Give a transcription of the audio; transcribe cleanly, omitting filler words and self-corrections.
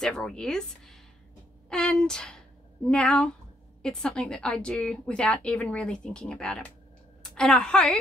Several years, and now it's something that I do without even really thinking about it. And I hope